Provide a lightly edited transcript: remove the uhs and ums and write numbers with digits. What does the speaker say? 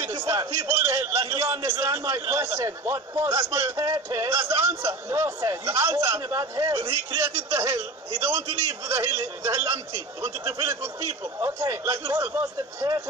To put people in hell. Like Did you understand my question? What was the purpose? That's the answer. No, sir. You're The answer. talking about hell. When he created the hell, he don't want to leave the hell empty. He wanted to fill it with people. Okay. Like what was the purpose?